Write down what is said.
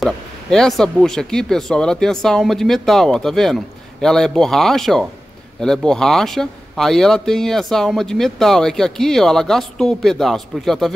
Essa bucha aqui, pessoal, ela tem essa alma de metal, ó, tá vendo? Ela é borracha, ó. Ela é borracha, aí ela tem essa alma de metal. É que aqui, ó, ela gastou o pedaço, porque, ó, tá vendo?